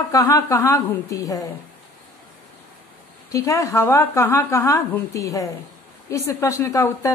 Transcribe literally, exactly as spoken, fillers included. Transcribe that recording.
कहाँ कहाँ घूमती है? ठीक है, हवा कहाँ कहाँ घूमती है? इस प्रश्न का उत्तर।